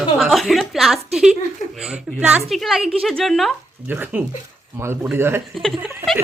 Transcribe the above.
ওটা প্লাস্টিক। প্লাস্টিকটা লাগে কিসের জন্য? যখন মাল পড়ে যায়।